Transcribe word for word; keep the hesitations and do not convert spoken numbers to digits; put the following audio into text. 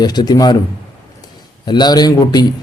ജ്യേഷ്ഠത്തിമാരും എല്ലാവരെയും കൂട്ടി.